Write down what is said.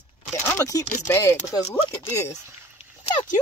And I'm gonna keep this bag because look at this. Look how cute.